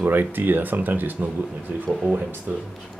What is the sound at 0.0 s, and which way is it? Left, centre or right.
Speech, right.